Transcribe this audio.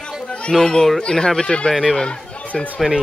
No more inhabited by anyone since many